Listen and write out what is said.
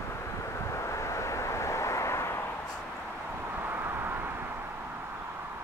(no speech)